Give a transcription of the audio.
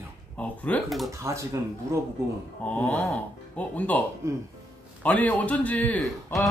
아, 그래? 그래서 다 지금 물어보고. 아, 어, 온다. 응. 아니, 어쩐지. 아.